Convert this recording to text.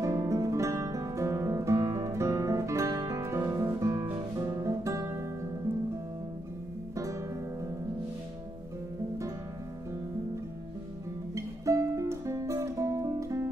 (no speech)